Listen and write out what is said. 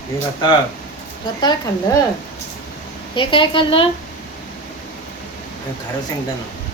हे रताळ. रताळ खाल्लं. हे काय खाल्लं? हे खारं शेंगदाणा.